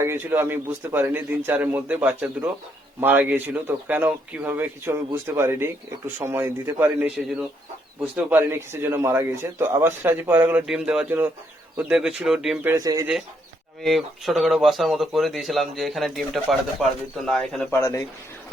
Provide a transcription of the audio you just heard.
গিয়েছিল, আমি বুঝতে পারিনি। দিন চারের মধ্যে বাচ্চা দুটো মারা গিয়েছিল। তো কেন কিভাবে কিছু আমি বুঝতে পারিনি, একটু সময় দিতে পারিনি, সেই জন্য বুঝতেও পারিনি কিসের জন্য মারা গিয়েছে। তো আবার সিরাজি পায়রাগুলো ডিম দেওয়ার জন্য উদ্যোগ ছিল, ডিম পেড়েছে। এই যে আমি ছোটখাটো বাসার মতো করে দিয়েছিলাম যে এখানে ডিমটা পাড়াতে পারবে, তো না, এখানে পাড়া নেই।